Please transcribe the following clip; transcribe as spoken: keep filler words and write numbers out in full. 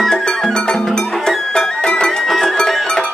(no speech)